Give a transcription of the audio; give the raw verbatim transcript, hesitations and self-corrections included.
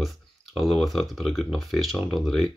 With, although I thought they put a good enough face on it on the day.